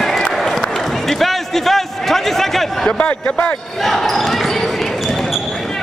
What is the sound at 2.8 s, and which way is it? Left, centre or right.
Speech, left.